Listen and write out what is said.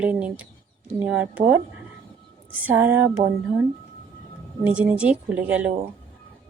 নেওয়ার পর সারা বন্ধন নিজে নিজেই খুলে গেল।